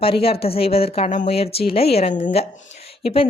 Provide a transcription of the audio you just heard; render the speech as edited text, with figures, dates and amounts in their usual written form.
பரிகாரத்தை செய்வதற்கான முயற்சியில் இறங்குங்க. இப்போ இந்த